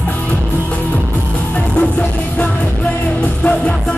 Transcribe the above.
Pentru cele care cred că viața.